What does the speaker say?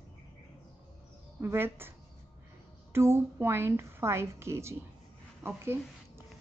with 2.5 kg. Okay.